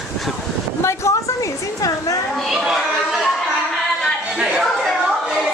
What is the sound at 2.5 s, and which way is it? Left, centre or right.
Speech, centre.